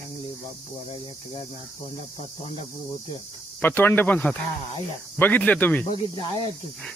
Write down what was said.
चांगले बाप पोरा लेकरा नातवंडा पतवंडा होते. पतवंडे पण होते. हा, आया. बघितले तुम्ही? बघितलं, आया तुझी.